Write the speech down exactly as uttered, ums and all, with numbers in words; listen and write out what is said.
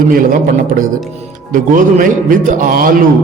கோதுமையில் தான் பண்ணப்படுது. இந்த கோதுமை வித் ஆலு.